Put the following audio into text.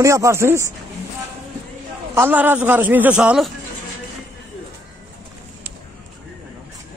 Yaparsınız. Allah razı olsun kardeşim. Elinize sağlık.